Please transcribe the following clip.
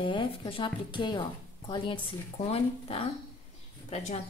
Que eu já apliquei, ó, colinha de silicone, tá? Pra adiantar.